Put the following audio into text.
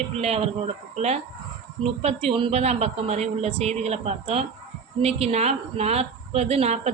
பிள்ளை அவர்களோட புக்கில் 39ஆம் பக்கம் வரை உள்ள செய்திகளை பார்த்தோம். இன்றைக்கி 40, 40.